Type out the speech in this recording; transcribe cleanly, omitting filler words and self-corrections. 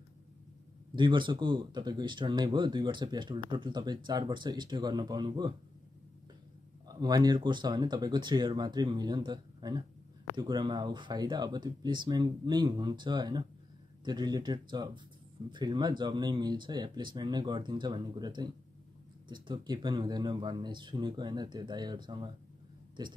2 वर्षको तपाईँको स्टडी नै भयो, 2 वर्ष पिएसडब्ल्यू, टोटल तपाईँ 4 वर्ष स्टे गर्न पाउनुभयो। 1 इयर कोर्स छ भने तपाईँको 3 इयर मात्रै मिल्यो नि त, होइन? त्यो कुरामा अब फाइदा। अब त्यो प्लेसमेन्ट नै हुन्छ, होइन? त्यो रिलेटेड जब फिल्डमा जब नै मिल्छ या प्लेसमेन्ट नै गरिदिन्छ भन्ने कुरा चाहिँ त्यस्तो केही पनि हुँदैन भन्ने सुनेको, होइन, त्यो दाइहरूसँग। त्यस्तै।